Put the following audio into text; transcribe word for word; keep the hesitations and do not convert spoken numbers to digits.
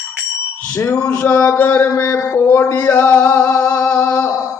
शिव सागर में पोडिया।